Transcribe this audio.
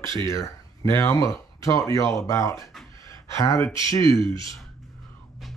Here. Now I'm gonna talk to y'all about how to choose.